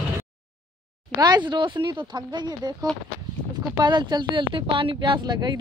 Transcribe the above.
Guys रोशनी तो थक गई है, देखो उसको पैदल चलते चलते पानी प्यास लग गई।